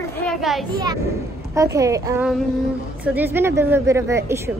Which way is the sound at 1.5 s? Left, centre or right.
Centre.